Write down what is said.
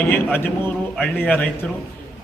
13 ಹಳ್ಳಿಯ ರೈತರು.